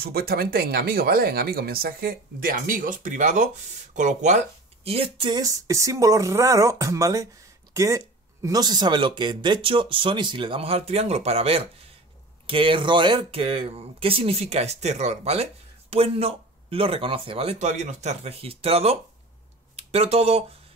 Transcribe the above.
Supuestamente en amigos, ¿vale? En amigos, mensaje de amigos privado, con lo cual, y este es el símbolo raro, ¿vale? Que no se sabe lo que es. De hecho, Sony, si le damos al triángulo para ver qué error es, qué significa este error, ¿vale? Pues no lo reconoce, ¿vale? Todavía no está registrado, pero todo.